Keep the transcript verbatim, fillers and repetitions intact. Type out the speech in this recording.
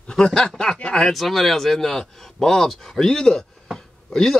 I had somebody else in the Bob's. Are you the, are you the